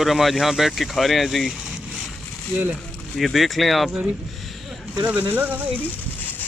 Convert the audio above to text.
और हम आज यहाँ बैठ के खा रहे हैं जी। ये ले, ये देख लें आप। तेरा वेनिला था ना एडी?